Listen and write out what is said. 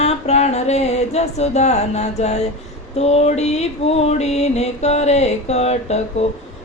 પ્રાણ રે જસોદાના જાયા, તોડી ફોડીને કરે કટકો.